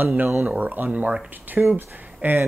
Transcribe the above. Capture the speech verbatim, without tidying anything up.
Unknown or unmarked tubes, and